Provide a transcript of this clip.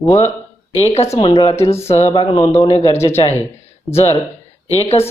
व एकच मंडळातील सहभाग नोंदवणे गरजेचे आहे. जर एकच